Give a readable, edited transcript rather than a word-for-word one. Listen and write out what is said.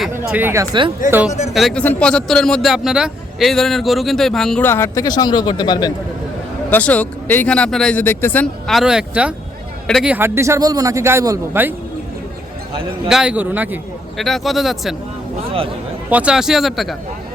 ঠিক আছে, তো দেখতেছেন 75-এর মধ্যে আপনারা এই ধরনের গরু কিন্তু এই ভাঙ্গুড়া হাট থেকে সংগ্রহ করতে পারবেন। দর্শক, এইখানে আপনারা এই যে দেখতেছেন আরও একটা, এটা কি হাড্ডিসার বলবো নাকি গাই বলবো ভাই? গাই গরু নাকি? এটা কত যাচ্ছেন? 85,000 টাকা।